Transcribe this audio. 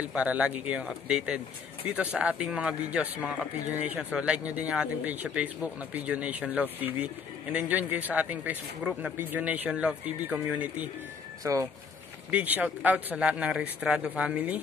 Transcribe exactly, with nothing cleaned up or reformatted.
Para lagi kayong updated dito sa ating mga videos, mga ka-Pigeon Nation. So like nyo din yung ating page sa Facebook na Pigeon Nation Love T V. And then join kayo sa ating Facebook group na Pigeon Nation Love T V Community. So big shout out sa lahat ng Registrado family.